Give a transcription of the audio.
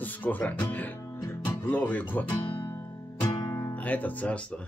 Скоро Новый год. А это царство.